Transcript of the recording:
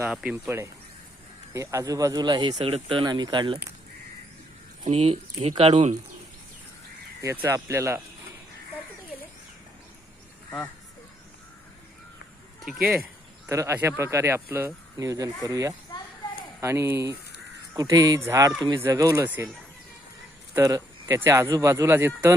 हा पिंपळ आहे. हे आजूबाजूला हे सगळं तण आम्ही काढलं आणि हे काढून याचं आपल्याला, हां, ठीक आहे. तर अशा प्रकारे आपलं नियोजन करूया. आणि कुठेही झाड तुम्ही जगवलं असेल तर त्याच्या आजूबाजूला जे तण.